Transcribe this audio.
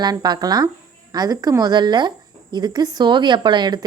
பார்க்கலாம். அதுக்கு முதல்ல இதுக்கு சோவி அப்பளம் எடுத்து.